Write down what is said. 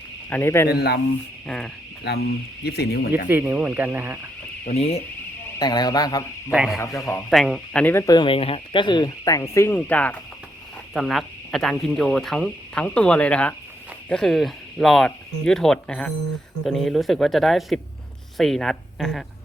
อันนี้เป็น เป็นลำ อ่า ลำ24 นิ้วเหมือนกัน 24 นิ้วเหมือนกันนะฮะ ตัวนี้แต่งอะไรมาบ้างครับบอกหน่อยครับเจ้าของ แต่งอันนี้เป็นปืนผมเองนะฮะ ก็คือแต่งซิ่งจากสำนักอาจารย์พินโยทั้งตัวเลยนะฮะ ก็คือหลอดยืดหดนะฮะ ตัวนี้รู้สึกว่าจะได้14นัดนะฮะ